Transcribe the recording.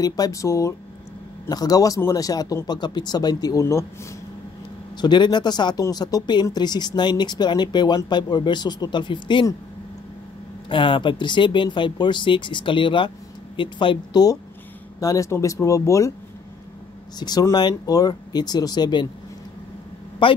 35. So nakagawas mo na siya atong pagkapit sa 21. So dire na ta sa atong sa 2 PM 369 next pair ani pair 15 or versus total 15. 537, 546, Escalera 852, nanes tong best probable 609 or 807. 5.